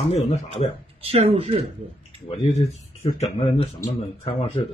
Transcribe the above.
没有那啥的，嵌入式的，对。我就整那什么呢，开放式的。